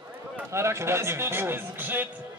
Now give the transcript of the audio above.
Charakterystyczny zgrzyt.